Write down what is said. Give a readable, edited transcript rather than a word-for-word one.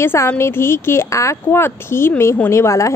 सामने थी कि एक्वा थीम में होने वाला है।